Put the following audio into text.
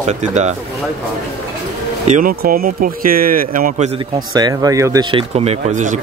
Pra te dar. Eu não como porque é uma coisa de conserva e eu deixei de comer coisas de